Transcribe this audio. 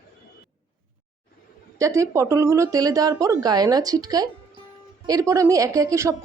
যাতে পটলগুলো তেলে দেওয়ার পর গায়ে না ছিটকায়। এরপর আমি একে একে সব।